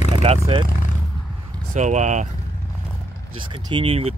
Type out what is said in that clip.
And that's it. So just continuing with